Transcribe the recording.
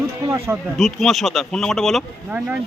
Kumar Sardar. দুধ কুমার সর্দার। Phone নাম্বারটা বলো। 99।